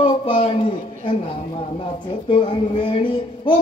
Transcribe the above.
पाणी, नामा नाचतो अंगणी. हो.